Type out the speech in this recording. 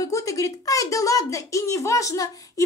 Год и говорит, ай, да ладно, и не важно, и